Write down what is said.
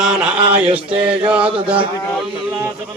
ఆయుస్తేజో.